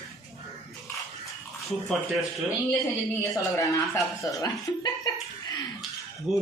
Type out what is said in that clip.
Super taste. நீங்களே செஞ்சு நீங்களே சொல்லக்கூடாது, நான் சாப்பிட்டு சொல்கிறேன்.